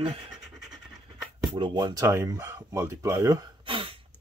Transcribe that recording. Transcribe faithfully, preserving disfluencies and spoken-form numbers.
With a one-time multiplier.